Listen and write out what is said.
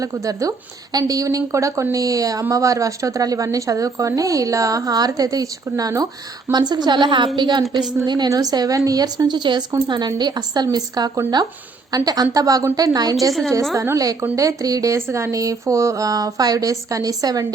కుదరదు. And evening కూడా కొన్ని అమ్మవారి అష్టోత్తరాలు ఇవన్నీ చదువుకొని ఇలా హారతి అయితే ఇచ్చుకున్నాను. మనసుకు చాలా హ్యాపీగా అనిపిస్తుంది. నేను 7 ఇయర్స్ నుంచి చేసుకుంటున్నానండి, అస్సలు మిస్ కాకుండా. అంటే అంత బాగుంటే 9 డేస్ చేస్తాను, లేకుంటే 3 డేస్ కానీ 4-5 డేస్ కానీ 7.